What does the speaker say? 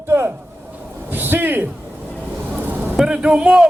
Всі передумови.